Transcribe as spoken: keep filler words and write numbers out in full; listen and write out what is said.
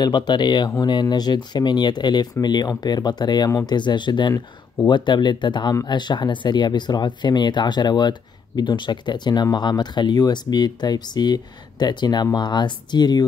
البطارية هنا نجد ثمانية ألف ملي أمبير، بطارية ممتازة جدا، والتابلت تدعم الشحن السريع بسرعة ثمانية عشر واط. بدون شك تأتينا مع مدخل USB Type C، تأتينا مع ستيريو.